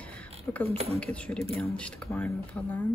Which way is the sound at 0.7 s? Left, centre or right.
Right.